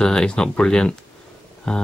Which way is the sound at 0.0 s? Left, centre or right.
Centre.